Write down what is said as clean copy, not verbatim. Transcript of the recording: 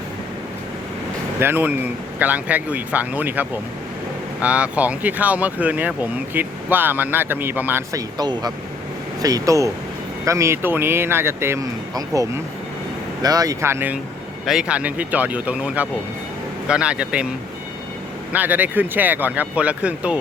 แล้วนู่นกำลังแพ็คอยู่อีกฝั่งนู้นนี่ครับผม ของที่เข้าเมื่อคืนนี้ผมคิดว่ามันน่าจะมีประมาณ 4 ตู้ครับ 4 ตู้ ก็มีตู้นี้น่าจะเต็มของผม แล้วก็อีกคันหนึ่งและอีกคันหนึ่งที่จอดอยู่ตรงนู้นครับผม ก็น่าจะเต็ม น่าจะได้ขึ้นแช่ก่อนครับ คนละครึ่งตู้